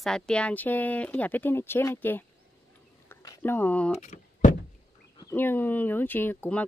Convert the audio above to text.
Xav tias ntshe ib yam peb tej neeg tsheb no ces no, nhưng những gì kuv mas.